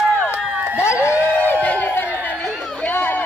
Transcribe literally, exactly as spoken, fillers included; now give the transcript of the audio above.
Dali! Delhi, Delhi, Delhi. Yeah.